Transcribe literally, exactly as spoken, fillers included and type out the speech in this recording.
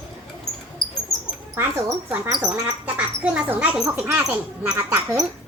ความสูงส่วนความสูงนะครับ จะปรับขึ้นมาสูงได้ถึง หกสิบห้า เซนนะครับ จากพื้น